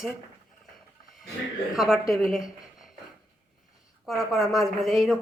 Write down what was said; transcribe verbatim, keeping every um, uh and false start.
খাবার টেবিলে কড়া কড়া মাছ ভাজা এইরকম।